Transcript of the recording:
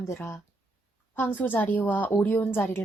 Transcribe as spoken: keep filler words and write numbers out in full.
들아 황소자리와 오리온자리를.